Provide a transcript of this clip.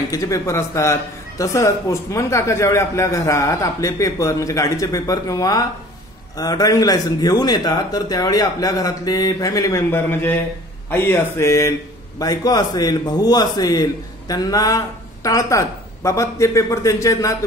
बँकेचे पेपर असतात. तसंच पोस्टमन काका ज्यावेळी आपल्या घरात आपले पेपर म्हणजे गाडीचे पेपर किंवा ड्रायव्हिंग लायसन्स घेऊन येतात, तर त्यावेळी आपल्या घरातले फॅमिली मेंबर म्हणजे आई असेल, बायको असेल, भाऊ असेल, त्यांना टाळतात, बाबा ते पेपर त्यांचे आहेत ना.